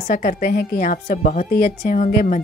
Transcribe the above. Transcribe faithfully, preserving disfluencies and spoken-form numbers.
आशा करते हैं कि आप सब बहुत ही अच्छे होंगे।